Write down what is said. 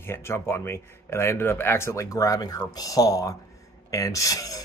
Can't jump on me. And I ended up accidentally grabbing her paw, and she